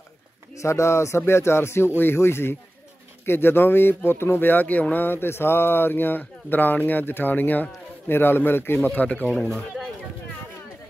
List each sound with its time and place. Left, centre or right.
0.6 s speech: left